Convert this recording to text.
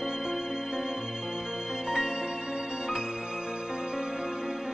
(no speech)